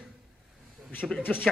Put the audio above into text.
We should be just check.